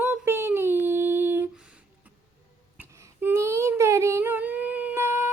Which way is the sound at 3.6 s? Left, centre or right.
Right.